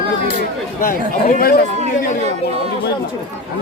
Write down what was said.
அப்படி போயிடலாம்.